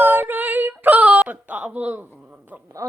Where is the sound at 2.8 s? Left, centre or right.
Right.